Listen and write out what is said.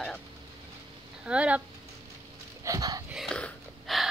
Hold up. Hold up.